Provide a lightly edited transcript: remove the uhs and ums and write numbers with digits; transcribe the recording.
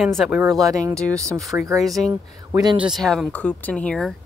That we were letting do some free grazing, we didn't just have them cooped in here.